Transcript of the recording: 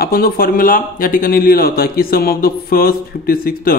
आपण जो फॉर्म्युला या ठिकाणी लिहिला होता की sum of the first 56 term.